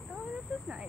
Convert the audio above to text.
Oh, this is nice.